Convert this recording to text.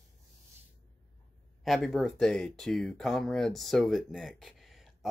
Happy birthday to Comrade Sovietnik.